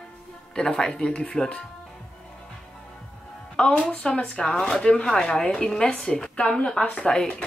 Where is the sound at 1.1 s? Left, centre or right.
Left.